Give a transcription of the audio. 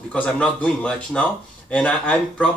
Because I'm not doing much now, and I'm probably